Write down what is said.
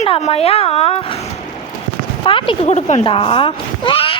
வேண்டாமா? ஏன்? பாட்டிக்கு கொடுப்போம்டா.